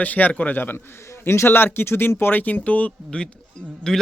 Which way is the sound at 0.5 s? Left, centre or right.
Left.